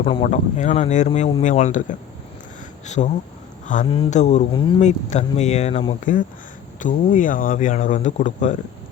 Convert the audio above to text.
பயப்பட மாட்டோம். ஏன்னா நான் நேர்மையாக உண்மையாக வாழ்ந்திருக்கேன். ஸோ அந்த ஒரு உண்மைத்தன்மையை நமக்கு தூய ஆவியானவர் வந்து கொடுப்பார்.